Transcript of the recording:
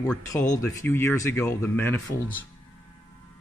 Were told a few years ago the manifolds